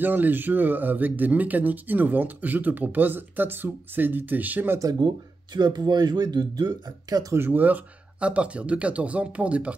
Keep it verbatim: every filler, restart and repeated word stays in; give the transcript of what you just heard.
Bien les jeux avec des mécaniques innovantes, je te propose Tatsu, c'est édité chez Matagot. Tu vas pouvoir y jouer de deux à quatre joueurs à partir de quatorze ans pour des parties.